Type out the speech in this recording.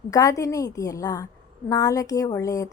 ಗಾದೆನೇ ಇದೆಯಲ್ಲ, ನಾಲಿಗೆ ಒಳ್ಳೆಯದು.